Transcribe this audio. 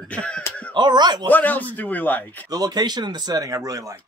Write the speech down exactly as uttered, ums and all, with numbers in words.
All right. Well, what else do we like? The location and the setting I really like.